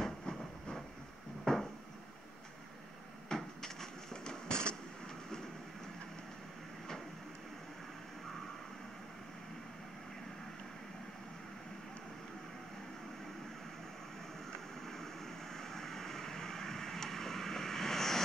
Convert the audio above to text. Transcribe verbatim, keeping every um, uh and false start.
(no speech)